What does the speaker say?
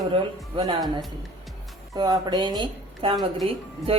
Role બનાવવાના છે. તો આપણે એની સામગ્રી જોઈ.